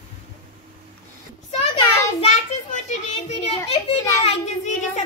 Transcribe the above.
So guys, that's it for today's video. If you like this video,